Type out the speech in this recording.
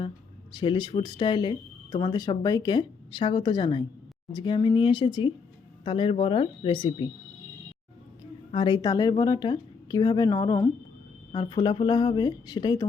শেলিশ food স্টাইলে তোমাদের সবাইকে স্বাগত জানাই। আজকে আমি নিয়ে এসেছি তালের বড়ার রেসিপি। আর এই তালের বড়াটা কিভাবে নরম আর ফোলা ফোলা হবে সেটাই।